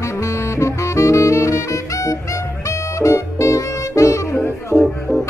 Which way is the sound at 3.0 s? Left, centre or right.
Left.